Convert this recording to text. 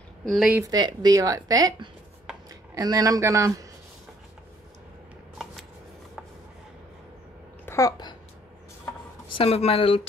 Leave that there like that. And then I'm gonna pop some of my little